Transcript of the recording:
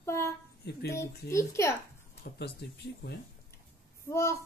Épée, bouclier. Des piques. Rapace des pics, ouais. Fort.